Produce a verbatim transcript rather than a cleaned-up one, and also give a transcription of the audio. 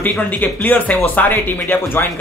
T twenty के players हैं वो सारे टीम इंडिया को ज्वाइन।